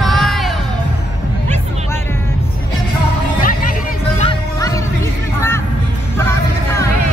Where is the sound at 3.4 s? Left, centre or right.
Left.